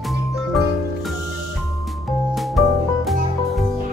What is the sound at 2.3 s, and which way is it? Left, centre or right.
Music, centre.